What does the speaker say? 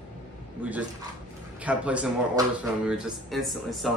We just kept placing more orders for them. We were just instantly selling.